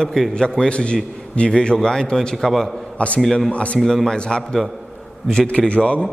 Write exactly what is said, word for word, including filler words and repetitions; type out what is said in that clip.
Porque já conheço de, de ver jogar, então a gente acaba assimilando, assimilando mais rápido do jeito que eles jogam.